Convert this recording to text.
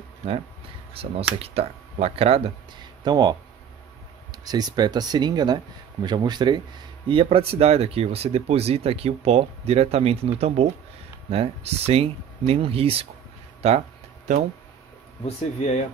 Né? Essa nossa aqui tá lacrada. Então, ó, você espeta a seringa, né? Como eu já mostrei. E a praticidade aqui, você deposita aqui o pó diretamente no tambor, né? Sem nenhum risco, tá? Então, você vê aí.